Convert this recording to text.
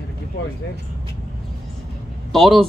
Toros.